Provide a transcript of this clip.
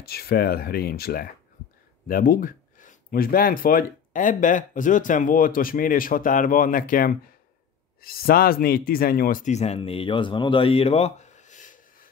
Fel, range le. Debug. Most bent vagy, ebbe az 50 voltos mérés határba nekem 104, 18, 14 az van odaírva.